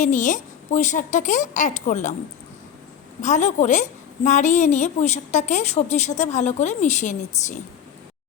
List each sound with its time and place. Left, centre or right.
0.0 s speech: left
3.2 s a woman's voice: left